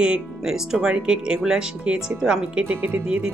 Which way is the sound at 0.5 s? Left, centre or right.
Centre.